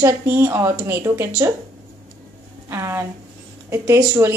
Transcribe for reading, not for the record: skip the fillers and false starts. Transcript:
Chutney or tomato ketchup, and it tastes really